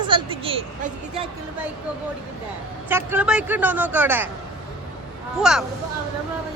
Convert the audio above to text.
സ്ഥലത്തേക്ക്. ചക്കിള് ബൈക്കൊക്കെ ഓടിക്കണ്ടേ? ചക്കിള് ബൈക്ക് ഉണ്ടോ നോക്കാം, അവിടെ പോവാം.